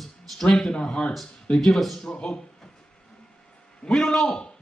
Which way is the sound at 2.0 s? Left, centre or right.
Left.